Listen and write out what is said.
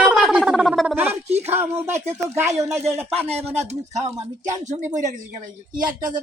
আর কি খাওয়াবো? বাচ্চা তো গাইও না যে এটা পানায় না দুধ খাওয়াবো। আমি টেনশনে বইরা গেছি ভাই, কি একটা যে।